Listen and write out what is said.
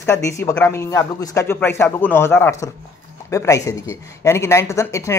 का देसी बकरा मिलेंगे आप लोग को। इसका जो प्राइस है आप लोग को 9,800 रुपये प्राइस है देखिए, यानी कि 9,800।